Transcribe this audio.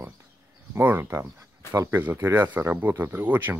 Вот. Можно там в толпе затеряться, работать. Очень.